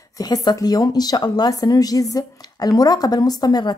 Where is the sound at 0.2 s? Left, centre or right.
Left.